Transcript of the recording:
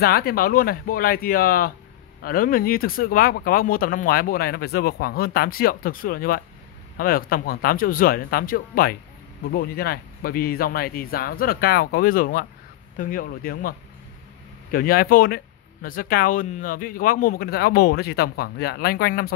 Giá thì báo luôn này, bộ này thì nếu mà như thực sự các bác mua tầm năm ngoái, bộ này nó phải rơi vào khoảng hơn 8 triệu, thực sự là như vậy. Nó phải ở tầm khoảng 8,5 triệu đến 8,7 triệu một bộ như thế này. Bởi vì dòng này thì giá nó rất là cao, có bây giờ đúng không ạ? Thương hiệu nổi tiếng mà. Kiểu như iPhone ấy, nó sẽ cao hơn, ví dụ như các bác mua một cái điện thoại Apple nó chỉ tầm khoảng gì ạ, loanh quanh 5-6.